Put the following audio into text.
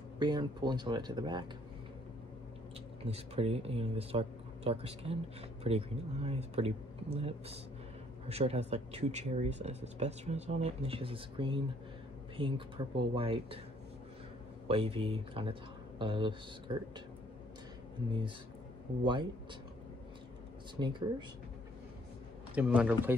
Rian pulling some of it to the back. These pretty, you know, this darker skin, pretty green eyes, pretty lips. Her shirt has like two cherries and it says best friends on it, and then she has this green, pink, purple, white, wavy kind of skirt, and these white sneakers. Then we move on to